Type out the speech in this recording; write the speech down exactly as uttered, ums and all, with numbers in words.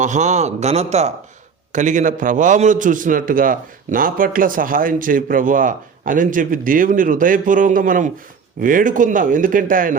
మహా ఘనత కలిగిన ప్రభావమును చూసినట్టుగా నా పట్ల సహాయం చేయి ప్రభువా అని చెప్పి దేవుని హృదయపూర్వకంగా మనం వేడుకుందాం. ఎందుకంటే ఆయన.